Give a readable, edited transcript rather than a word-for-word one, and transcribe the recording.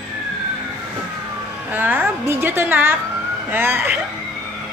Ah, video to, nak. Ah.